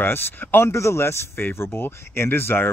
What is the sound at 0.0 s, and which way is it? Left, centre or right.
Speech, left.